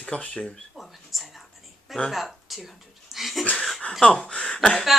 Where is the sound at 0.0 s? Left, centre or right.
Left.